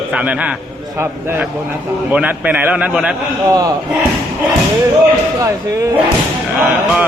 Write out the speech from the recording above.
350,000 ครับได้โบนัส โบนัสไปไหนแล้วนั้นโบนัส ก็ซื้อ ก็